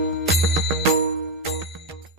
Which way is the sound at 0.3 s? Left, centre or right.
Centre.